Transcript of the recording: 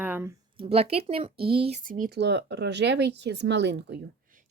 Блакитним і світло-рожевий з малинкою.